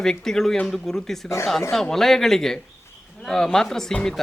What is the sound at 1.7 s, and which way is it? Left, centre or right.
Speech, centre.